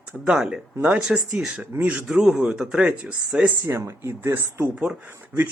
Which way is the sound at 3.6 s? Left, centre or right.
Right.